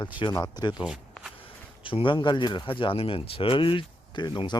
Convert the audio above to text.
지어놨더라도 중간 관리를 하지 않으면 절대 농사.